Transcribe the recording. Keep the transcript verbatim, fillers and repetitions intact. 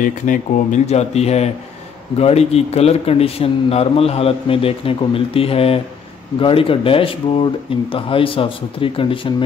देखने को मिल जाती है। गाड़ी की colour condition normal हालत में देखने को मिलती है। गाड़ी का डैशबोर्ड इंतहाई साफ़ सुथरी कंडीशन में।